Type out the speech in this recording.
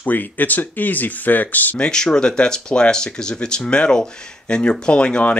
Sweet. It's an easy fix. Make sure that that's plastic, because if it's metal and you're pulling on